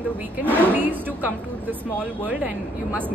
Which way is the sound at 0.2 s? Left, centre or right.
Centre.